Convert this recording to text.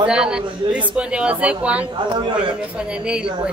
Sana respond ya wazee kwangu kwa venye nimefanya naye ilikuwa.